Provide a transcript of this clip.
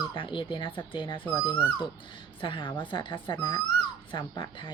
Paṇītaṃ, etena saccena suvatthi hotu. Sahāvassa dassanasampadāya,